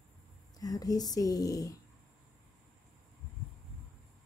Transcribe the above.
แถวที่ 4